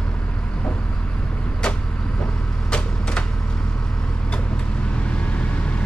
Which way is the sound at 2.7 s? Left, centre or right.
Left.